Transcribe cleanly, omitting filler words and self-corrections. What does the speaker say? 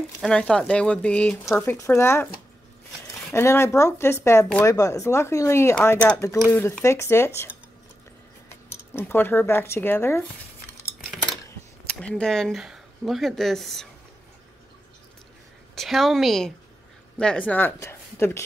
And I thought they would be perfect for that. And then I broke this bad boy, but luckily I got the glue to fix it and put her back together. And then look at this. Tell me that is not the